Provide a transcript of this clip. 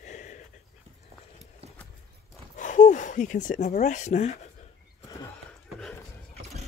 Whew, you can sit and have a rest now.